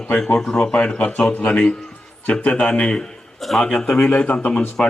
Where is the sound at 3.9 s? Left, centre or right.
Left.